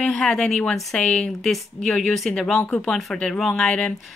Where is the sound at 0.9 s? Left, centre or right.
Centre.